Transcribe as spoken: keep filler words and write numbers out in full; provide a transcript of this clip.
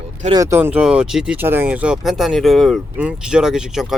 테러했던 저 GT 차량에서 펜타닐을 응? 기절하기 직전까지.